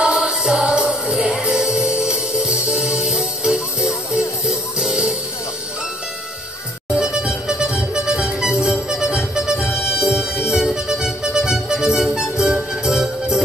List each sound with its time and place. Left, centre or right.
0.0 s music: centre
7.0 s music: centre